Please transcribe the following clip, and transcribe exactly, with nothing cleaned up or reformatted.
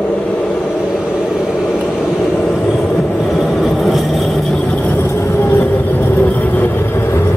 (no speech)